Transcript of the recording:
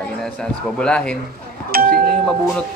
Lagyan ng sans, babulahin. Kung sino yung mabunot.